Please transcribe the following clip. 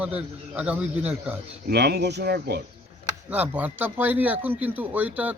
আমাদের আগামী দিনের কাজ। নাম ঘোষণার পর না, বার্তা পাইনি এখন, কিন্তু ওইটা।